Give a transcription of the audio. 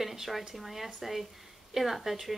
Finished writing my essay in that bedroom.